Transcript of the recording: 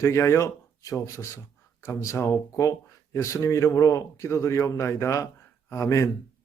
되게 하여 주옵소서. 감사옵고 예수님 이름으로 기도드리옵나이다. 아멘.